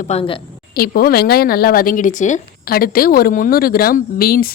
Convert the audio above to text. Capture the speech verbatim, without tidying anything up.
இருப்பாங்க. இப்போது வெங்காயம் நல்லா வதங்கிடுச்சு. அடுத்து ஒரு முந்நூறு கிராம் பீன்ஸ்.